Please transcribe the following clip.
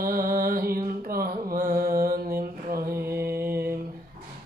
Bismillahirrahmanirrahim.